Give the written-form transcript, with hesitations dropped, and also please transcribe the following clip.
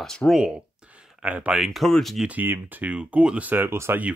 role by encouraging your team to go to the circle so that you